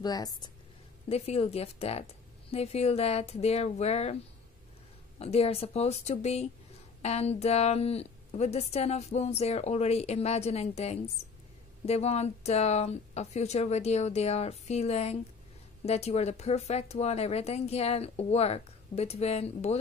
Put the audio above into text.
Blessed. They feel gifted. They feel that they are where they are supposed to be. And with this Ten of Boons, they are already imagining things. They want a future with you. They are feeling that you are the perfect one. Everything can work between both.